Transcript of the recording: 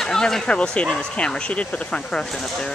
I'm having trouble seeing in this camera. She did put the front cross in up there.